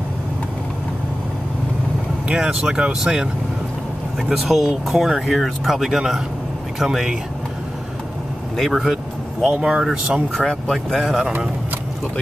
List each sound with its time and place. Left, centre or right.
2.2 s speech: centre
4.3 s speech: centre
8.5 s speech: centre
8.9 s speech: centre
10.3 s speech: centre
11.1 s speech: centre